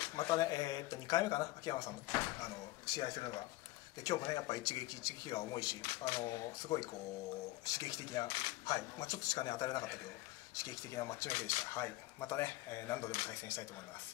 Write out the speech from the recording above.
またね、2回目かな、秋山さんの試合するのが。で今日もね、やっぱ一撃一撃が重いし、すごいこう刺激的な、はい、まあ、ちょっとしかね当たれなかったけど刺激的なマッチメイクでした。はい、またね、何度でも対戦したいと思います。